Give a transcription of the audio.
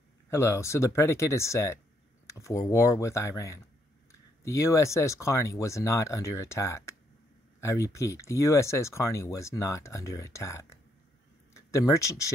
Hello, so the predicate is set for war with Iran. The USS Carney was not under attack. I repeat, the USS Carney was not under attack. The merchant ship